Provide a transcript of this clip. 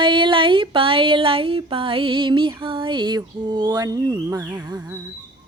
ไหลไปไหลไปมิให้หวนมา